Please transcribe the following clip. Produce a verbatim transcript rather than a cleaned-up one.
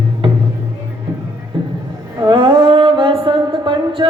Vasant Panchami.